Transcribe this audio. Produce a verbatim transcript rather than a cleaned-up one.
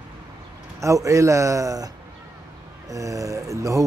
أو إلى اللي هو.